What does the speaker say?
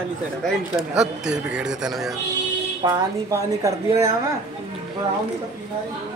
तेल भी घेर देता है ना यार। पानी पानी कर दिया यहाँ में, ब्राउनी तो पीना ही।